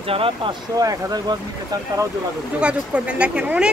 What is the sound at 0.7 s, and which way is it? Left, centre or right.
Speech, right.